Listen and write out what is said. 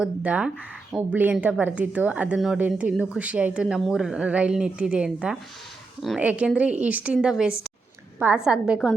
ಹುಬ್ಳಿ ಅಂತ ಬರ್ತಿತ್ತು. ಅದು ನೋಡಿ ಅಂತೂ ಇನ್ನೂ ಖುಷಿ ಆಯಿತು, ನಮ್ಮೂರು ರೈಲು ನಿಂತಿದೆ ಅಂತ. ಏಕೆಂದರೆ ಈಸ್ಟಿಂದ ವೆಸ್ಟ್ ಪಾಸ್ ಆಗಬೇಕು.